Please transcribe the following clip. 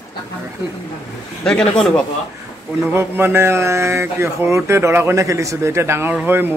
কেনেকুৱা অনুভৱ? অনুভৱ মানে কি, সৰুতে দৰা কইনা খেলিছিলোঁ, এতিয়া ডাঙৰ হৈ।